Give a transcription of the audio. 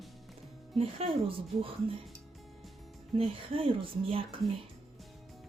Нехай розбухне, нехай розм'якне.